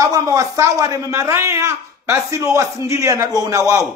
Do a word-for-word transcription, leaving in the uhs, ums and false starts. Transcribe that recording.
Amba wasawa reme maraya basi lo wasingilia na dwauna wao.